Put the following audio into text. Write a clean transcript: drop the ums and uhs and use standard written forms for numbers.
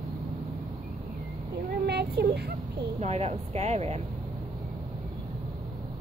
You will make him happy. No, that will scare him.